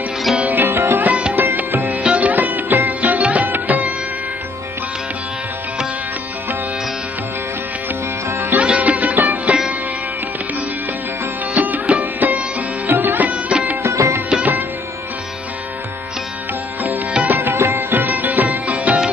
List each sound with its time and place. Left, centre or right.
0.4 s music: right
8.3 s music: right
8.5 s music: right
11.5 s music: right
13.8 s music: right
14.3 s music: right
16.8 s music: right
17.4 s music: right
17.6 s music: right
17.9 s music: right